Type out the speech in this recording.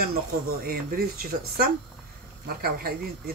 Noqdo bariis jilicsan. Marka waxaa idin.